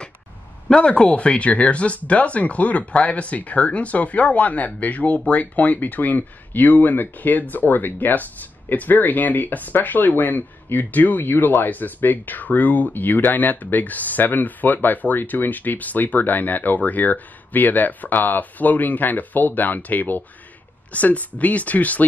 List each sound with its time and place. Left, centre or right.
0.7 s speech: centre